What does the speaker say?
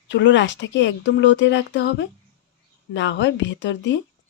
চুলোর আঁচটাকে একদম লোতে রাখতে হবে, না হয় ভেতর দিয়ে।